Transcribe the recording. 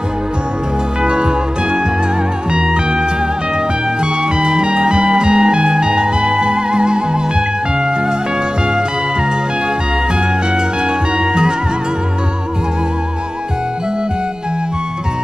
(no speech)